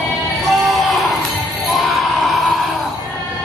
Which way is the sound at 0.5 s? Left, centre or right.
Centre.